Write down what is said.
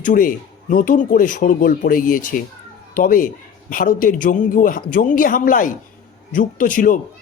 জুড়ে নতুন করে শোরগোল পড়ে গিয়েছে। তবে ভারতের জঙ্গি হামলায় যুক্ত ছিল।